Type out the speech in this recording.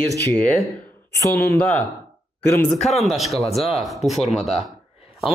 Ki, sonunda qırmızı karandaş qalacaq bu formada. Amma